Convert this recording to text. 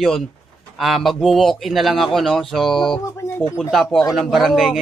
Yun, magwo-walk in na lang ako, no. So pupunta po ako ng barangay.